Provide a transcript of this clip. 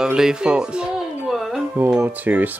Lovely thoughts. You're too